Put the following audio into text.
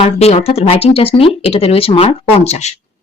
Part B অর্থাৎ writing test নিয়ে, এটাতে রয়েছে মার্ক 50।